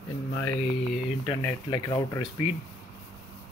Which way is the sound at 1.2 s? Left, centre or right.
Centre.